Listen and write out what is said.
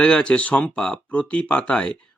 আছে শম্পা প্রতি পাতায়